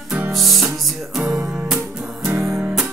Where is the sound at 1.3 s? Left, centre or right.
Centre.